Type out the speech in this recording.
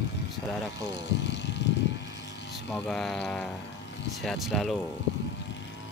Saudaraku. Semoga sehat selalu.